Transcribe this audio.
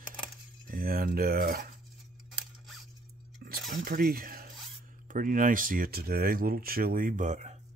And it's been pretty nice here today. A little chilly, but